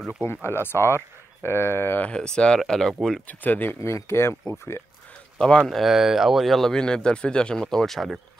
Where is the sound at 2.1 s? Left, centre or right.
Centre.